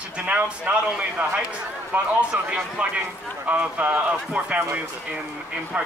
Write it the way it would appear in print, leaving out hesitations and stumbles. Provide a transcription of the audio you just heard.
To denounce not only the hikes, but also the unplugging of poor families in Park.